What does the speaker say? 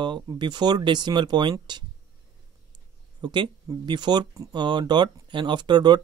Before decimal point, okay, before dot and after dot.